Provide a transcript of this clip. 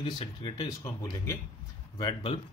Degree centigrade है, इसको हम बोलेंगे वेट बल्ब।